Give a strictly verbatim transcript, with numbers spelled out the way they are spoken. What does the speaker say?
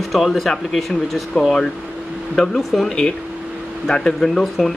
Install this application which is called W Phone eight, that is Windows Phone.